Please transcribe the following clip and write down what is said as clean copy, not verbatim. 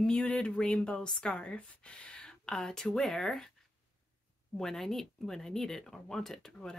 Muted rainbow scarf to wear when I need it or want it.